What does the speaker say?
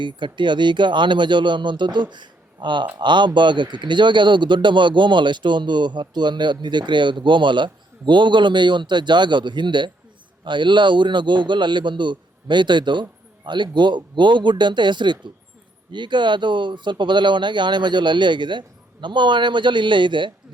ಕಟ್ಟಿ ಅದು ಈಗ ಆನೆಮಜಲು ಅನ್ನುವಂಥದ್ದು ಆ ಭಾಗಕ್ಕೆ ನಿಜವಾಗಿ ಅದು ದೊಡ್ಡ ಗೋಮಾಲ, ಎಷ್ಟು ಒಂದು 10-15 ಎಕರೆಯ ಒಂದು ಗೋಮಾಲ, ಗೋವುಗಳು ಮೇಯುವಂಥ ಜಾಗ ಅದು. ಹಿಂದೆ ಎಲ್ಲ ಊರಿನ ಗೋವುಗಳು ಅಲ್ಲಿ ಬಂದು ಮೇಯ್ತಾ ಇದ್ದವು. ಅಲ್ಲಿ ಗೋಗುಡ್ಡೆ ಅಂತ ಹೆಸರಿತ್ತು. ಈಗ ಅದು ಸ್ವಲ್ಪ ಬದಲಾವಣೆ ಆಗಿ ಆನೆಮಜಲು ಅಲ್ಲಿ ಆಗಿದೆ. ನಮ್ಮ ಆನೆಮಜಲು ಇಲ್ಲೇ ಇದೆ.